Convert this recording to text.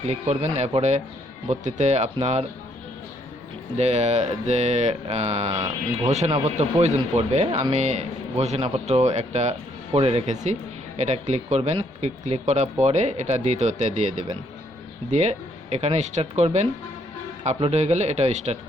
Click করবেন। এরপরে পরবর্তীতে আপনার যে ঘোষণাপত্র প্রয়োজন পড়বে, আমি ঘোষণাপত্র একটা করে রেখেছি, এটা ক্লিক করবেন। ক্লিক করার পরে এটা দ্বিতীয়তে দিয়ে দেবেন, দিয়ে এখানে স্টার্ট করবেন। আপলোড হয়ে গেলে এটা স্টার্ট।